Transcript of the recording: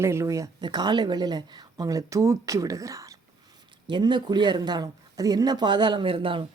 அல்லேலூயா. இந்த காலை வேளையில் அவங்களை தூக்கி விடுகிறார். என்ன குழியாக இருந்தாலும், அது என்ன பாதாளம் இருந்தாலும்.